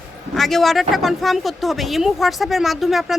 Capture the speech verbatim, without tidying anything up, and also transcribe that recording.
আগে অর্ডারটা কনফার্ম করতে হবে। ইমো হোয়াটসঅ্যাপের মাধ্যমে আপনার।